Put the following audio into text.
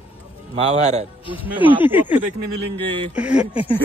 Mahabharat. उसमें बापू आपको देखने मिलेंगे.